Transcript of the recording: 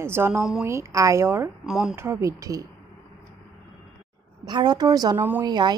জনমূৰি আয়ৰ মন্থৰ বৃদ্ধি। ভাৰতৰ জনমূৰি আয়।